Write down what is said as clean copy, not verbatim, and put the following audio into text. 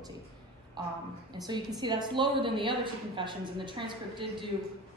And so you can see that's lower than the other two confessions, and the transcript did do